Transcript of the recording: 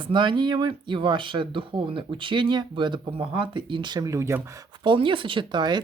Знаннями і ваше духовне учення буде допомагати іншим людям. Вполне сочетается.